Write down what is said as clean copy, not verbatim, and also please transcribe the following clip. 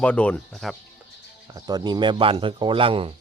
บ่โดนนะครับ ตอนนี้แม่บ้านเพิ่นกำลัง